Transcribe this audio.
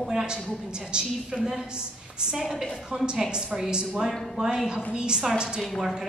We're actually hoping to achieve from this, set a bit of context for you, so why have we started doing work